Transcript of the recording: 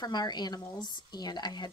From our animals, and I had